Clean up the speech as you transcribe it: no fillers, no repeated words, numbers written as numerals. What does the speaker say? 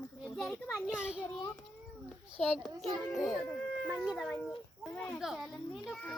ശരിക്കും മഞ്ഞാണ് ചെറിയ. മഞ്ഞിതാ മഞ്ഞ്.